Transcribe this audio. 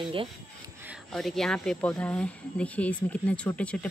और एक यहाँ पे पौधा है, देखिए इसमें कितने छोटे छोटे।